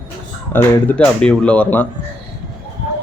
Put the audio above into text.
அதை எடுத்துகிட்டு அப்படியே உள்ளே வரலாம்.